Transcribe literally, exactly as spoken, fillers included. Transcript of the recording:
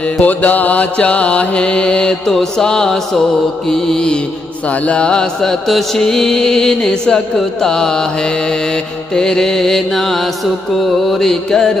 खुदा चाहे तो सांसों की सलासत छीन सकता है, तेरे नाशुक्र कर।